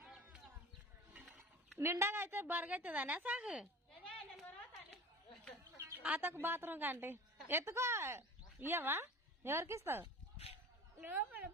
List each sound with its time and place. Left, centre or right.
0.0 s a sound: centre
1.8 s a woman's voice: right; by 3.6 s centre
6.0 s a woman's voice: right
11.0 s speech: right